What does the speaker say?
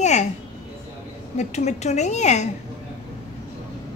है, मिट्ठू मिट्ठू नहीं है।